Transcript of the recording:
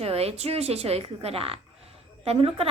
ยๆ จื้อเฉยๆ คือกระดาษ แต่ไม่รู้กระดาษ